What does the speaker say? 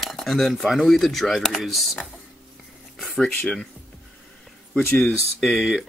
And then finally the driver is Friction, which is a